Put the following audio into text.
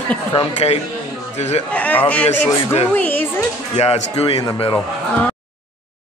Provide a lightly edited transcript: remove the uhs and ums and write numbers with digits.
Crumb cake. Is it obviously And it's gooey, is it? Yeah, it's gooey in the middle.